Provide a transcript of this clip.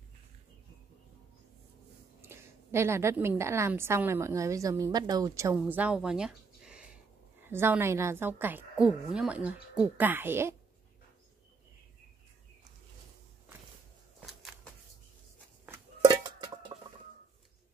Đây là đất mình đã làm xong này mọi người. Bây giờ mình bắt đầu trồng rau vào nhé. Rau này là rau cải củ nhá mọi người, củ cải ấy.